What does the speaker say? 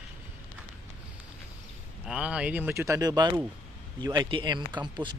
Ini mercu tanda baru UiTM Kampus.